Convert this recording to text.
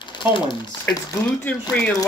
Coins. It's gluten-free and